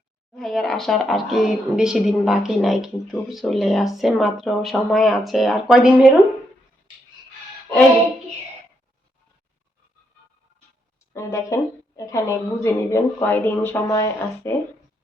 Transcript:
ভাইয়ার আসার আর কি বেশি দিন বাকি নাই, কিন্তু চলে আসছে, মাত্র সময় আছে আর কয়দিন মেরুন? এই দেখেন, এখানে বুঝে নেবেন কয়দিন সময় আছে।